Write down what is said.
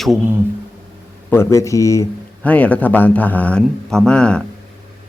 ชุม เปิดเวทีให้รัฐบาลทหารพม่า